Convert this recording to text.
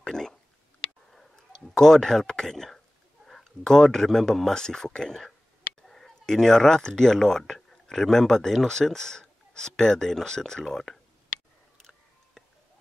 Happening. God help Kenya. God remember mercy for Kenya. In your wrath, dear Lord, remember the innocents, spare the innocents, Lord.